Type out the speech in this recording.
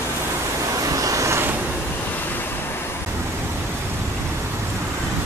(no speech)